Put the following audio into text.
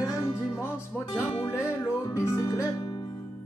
Enn dimans, mo ti a roule lor bisiklet.